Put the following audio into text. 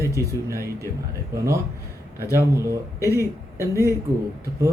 ကျေးဇူးအများကြီးတင်ပါတယ်ပေါ့နော်။ဒါကြောင့်မို့လို့အဲ့ဒီအနေ့ကိုတပ